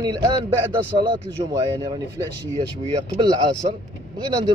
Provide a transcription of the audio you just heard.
الآن بعد صلاة الجمعة، يعني راني في العشية شوية قبل العصر، بغينا ندير.